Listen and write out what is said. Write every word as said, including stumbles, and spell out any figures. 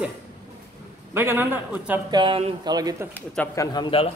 Ya. Baik Ananda, ucapkan kalau gitu, ucapkan hamdalah.